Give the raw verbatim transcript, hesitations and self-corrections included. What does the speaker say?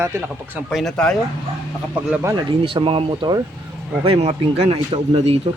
Natin, nakapagsampay na tayo, nakapaglaban, nalinis ang mga motor. Okay, mga pinggan na itaob na dito.